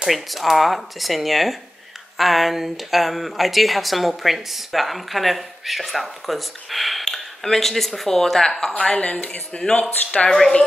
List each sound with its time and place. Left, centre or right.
0.0 s speech: centre
8.7 s speech: left